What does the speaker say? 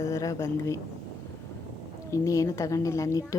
ದೂರ ಬಂದ್ವಿ. ಇನ್ನೇನು ತಗೊಂಡಿಲ್ಲ. ನಿಟ್ಟು.